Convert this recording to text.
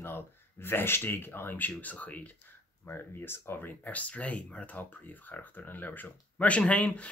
Cineál bheith istigh a aimsiú sa choill, mar bhíos ábhairín ar strae, mar atá príomhcharachtar an leabhair seo. Mar sin féin.